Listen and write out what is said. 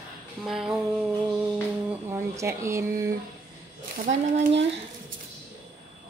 Mau ngoncein apa namanya?